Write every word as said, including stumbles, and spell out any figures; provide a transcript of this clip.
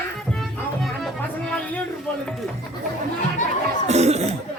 அவங்க அந்த பசங்களாம் லீடர் போல இருக்கு.